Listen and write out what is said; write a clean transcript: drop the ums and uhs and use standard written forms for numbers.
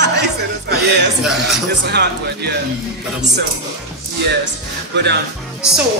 He said it's hot. Yes, it's a hot one. Yeah. So yes, but so.